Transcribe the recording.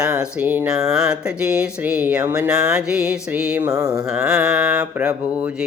Shrinathji, Shri Yamunaji, Shri Mahaprabhuji.